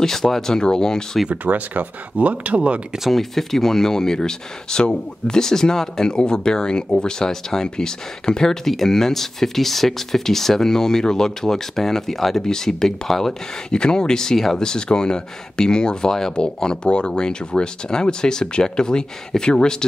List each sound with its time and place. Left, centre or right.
0.0 s speech: centre
1.3 s speech: right
3.1 s speech: centre